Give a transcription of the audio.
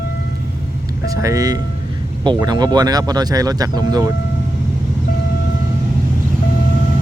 ใช้ ปู่ทำขบวนนะครับเพราะเราใช้รถจักรลมดูด